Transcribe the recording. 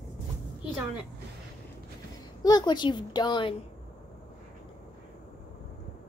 He's on it. Look what you've done.